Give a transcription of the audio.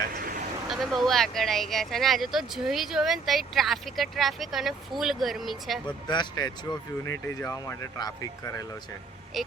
અમે બહુ આગળ આવી ગયા છે અને આજે તો જઈ જોવે ને તઈ ટ્રાફિક જ ટ્રાફિક અને ફૂલ ગરમી છે. બધા statue of unity જવા માટે ટ્રાફિક કરેલો છે. એક.